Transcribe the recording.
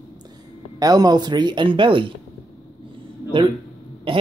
Elmo 3 and Billy.